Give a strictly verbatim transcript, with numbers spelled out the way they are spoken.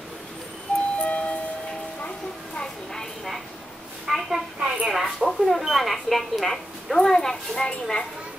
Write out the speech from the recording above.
改札階に参ります。改札階では奥のドアが開きます。ドアが閉まります。